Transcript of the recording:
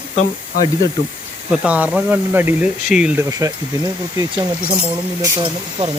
മൊത്തം അടി തട്ടും. ഇപ്പോൾ താറിനൊക്കെ കണ്ടിട്ടുണ്ട് അടിയിൽ ഷീൽഡ്, പക്ഷേ ഇതിന് പ്രത്യേകിച്ച് അങ്ങനത്തെ സംഭവങ്ങളൊന്നും ഇല്ലാത്ത കാരണം പറഞ്ഞ.